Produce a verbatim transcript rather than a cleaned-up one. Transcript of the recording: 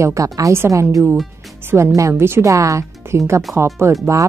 ยวกับไอซ์ ศรัณยู ส่วนแหม่มวิชุดาถึงกับขอเปิดวาร์ป